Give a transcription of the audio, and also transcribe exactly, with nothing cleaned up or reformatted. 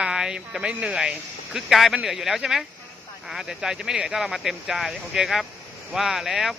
ายจะไม่เหนื่อย คือกายมันเหนื่อยอยู่แล้วใช่ไหม อ่าแต่ใจจะไม่เหนื่อยถ้าเรามาเต็มใจโอเคครับ ว่าแล้ว